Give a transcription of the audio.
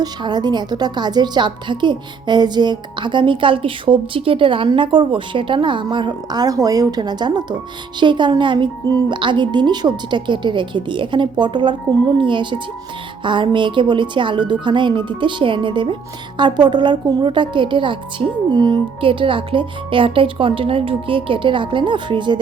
সারাদিন এতটা কাজের চাপ থাকে যে আগামীকালকে সবজি কেটে রান্না করব সেটা না আমার আর হয়ে ওঠে না, জানো তো। সেই কারণে আমি আগের দিনই সবজিটা কেটে রেখে দিই। এখানে পটল আর কুমড়ো নিয়ে এসেছি, আর মেয়েকে বলেছি আলু দুখানা এনে দিতে, সে এনে দেবে। আর পটল আর কুমড়োটা কেটে রাখছি। কেটে রাখলে এয়ারটাইট কন্টেনারে ঢুকিয়ে কেটে রাখলে না ফ্রিজে।